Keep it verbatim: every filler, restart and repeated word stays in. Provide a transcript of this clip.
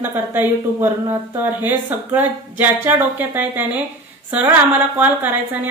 करता युट्यूबवरनं, तर हे सगळं ज्याच्या डोक्यात आहे त्याने सरळ आम्हाला कॉल करायचा आणि.